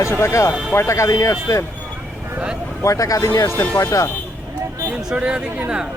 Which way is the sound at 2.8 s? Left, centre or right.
Left.